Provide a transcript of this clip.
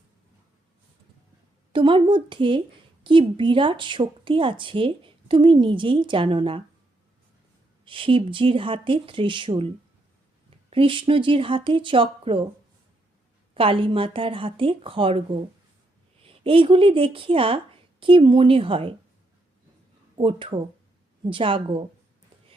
তোমার মধ্যে কি বিরাট শক্তি আছে তুমি নিজেই জানো না। শিবজির হাতে ত্রিশূল, কৃষ্ণজির হাতে চক্র, কালীমাতার হাতে খড়গ। এইগুলি দেখিয়া কি মনে হয়? ওঠো, জাগো।